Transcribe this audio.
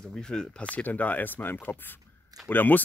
Also wie viel passiert denn da erstmal im Kopf? Oder muss